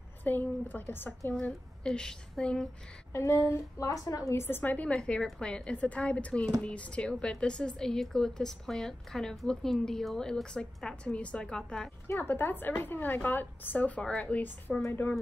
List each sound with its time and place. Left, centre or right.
0.2 s a woman's voice: left
1.8 s a woman's voice: centre
3.1 s speech: left
3.8 s a woman's voice: left
4.9 s a woman's voice: centre
12.2 s a woman's voice: left